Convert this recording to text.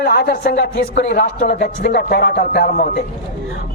ఆదర్శంగా తీసుకుని రాష్ట్రంలో ఖచ్చితంగా పోరాటాలు ప్రారంభమవుతాయి.